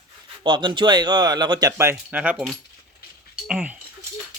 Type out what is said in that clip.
ออกเงินช่วยก็เราก็จัดไปนะครับผม